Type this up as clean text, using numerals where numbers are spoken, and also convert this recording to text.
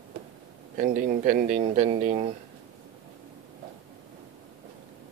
Pending, pending, pending.